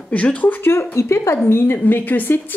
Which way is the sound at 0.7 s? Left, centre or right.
Left.